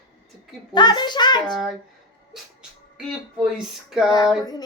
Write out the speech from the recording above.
কি পরিষ্কার, কি পরিষ্কার।